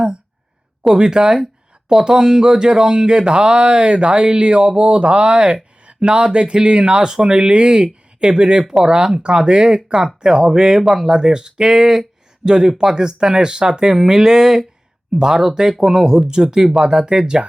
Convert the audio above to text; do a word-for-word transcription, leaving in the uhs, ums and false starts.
কবিতায়, পতঙ্গ যে রঙ্গে ধায় ধাইলি অবধায়, না দেখিলি না শুনিলি, এবারে পরাণ কাঁদে, কাঁদতে হবে বাংলাদেশকে যদি পাকিস্তানের সাথে মিলে ভারতে কোনো হুজ্জুতি বাঁধাতে যায়।